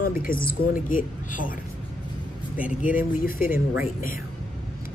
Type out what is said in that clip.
Because it's going to get harder. You better get in where you fit in right now.